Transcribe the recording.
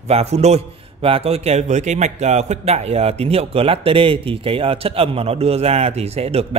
Và full đôi. Và với cái mạch khuếch đại tín hiệu Class TD thì cái chất âm mà nó đưa ra thì sẽ được.